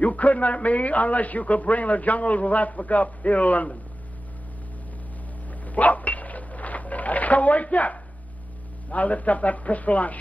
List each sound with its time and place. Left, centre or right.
0.0 s a man's voice: left
5.5 s dog: left
8.9 s a man's voice: left